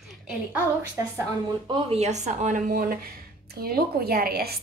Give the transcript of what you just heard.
Eli aluksi tässä on mun ovi, jossa on mun lukujärjestelmä.